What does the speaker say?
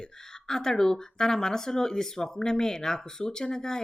అతడు తన మనసులో ఇది స్వప్నమే, నాకు సూచనగా.